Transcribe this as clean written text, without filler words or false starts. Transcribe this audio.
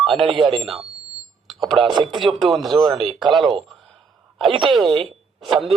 అని అడిగాడు ఈయన. అప్పుడు ఆ శక్తి చెప్తూ ఉంది చూడండి కలలో. అయితే.